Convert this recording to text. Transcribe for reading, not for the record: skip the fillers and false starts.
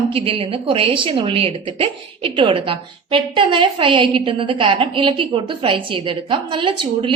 നമുക്കിതിൽ നിന്ന് കുറേശ്ശെ നുള്ളി എടുത്തിട്ട് ഇട്ട് കൊടുക്കാം. പെട്ടെന്ന് തന്നെ ഫ്രൈ ആയി കിട്ടുന്നത് കാരണം ഇളക്കി കൊടുത്ത് ഫ്രൈ ചെയ്തെടുക്കാം. നല്ല ചൂടിൽ.